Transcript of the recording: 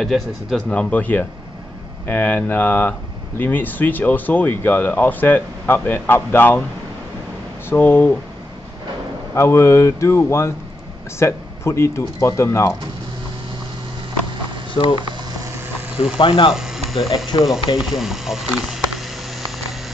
Just number here, and limit switch also, we got the offset up and up down. So I will do one set, put it to bottom now. So to find out the actual location of this.